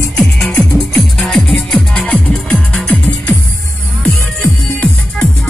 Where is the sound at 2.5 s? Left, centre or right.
Centre.